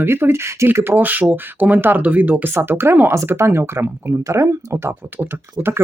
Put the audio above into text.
Відповідь. Тільки прошу коментар до відео писати окремо, а запитання окремим коментарем. Отак от, отаке.